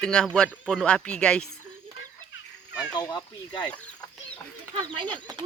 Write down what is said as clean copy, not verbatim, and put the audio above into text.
Tengah buat pondok api, guys. Langkau api, guys.